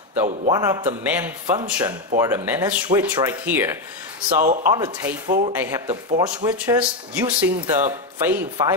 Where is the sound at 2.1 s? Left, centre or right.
Centre.